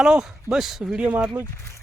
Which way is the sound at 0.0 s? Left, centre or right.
Centre.